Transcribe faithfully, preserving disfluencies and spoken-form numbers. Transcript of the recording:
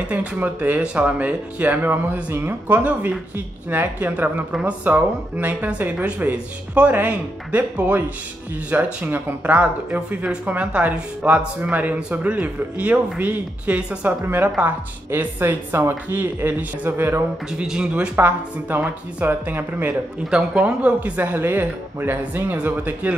Tem o Timothée Chalamet, que é meu amorzinho. Quando eu vi que, né, que entrava na promoção, nem pensei duas vezes. Porém, depois que já tinha comprado, eu fui ver os comentários lá do Submarino sobre o livro. E eu vi que essa é só a primeira parte. Essa edição aqui, eles resolveram dividir em duas partes. Então aqui só tem a primeira. Então quando eu quiser ler Mulherzinhas, eu vou ter que